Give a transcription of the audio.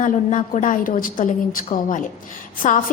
ఉన్నా కూడా ఈరోజు తొలగించుకోవాలి. సాఫీ.